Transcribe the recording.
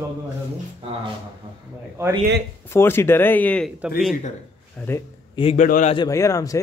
हाँ। और ये 4 सीटर है ये, तब भी 3 सीटर है। अरे एक बेड और आ जाए भाई आराम से।